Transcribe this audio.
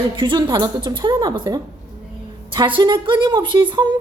규준 단어 뜻 좀 찾아놔 보세요. 자신을 끊임없이.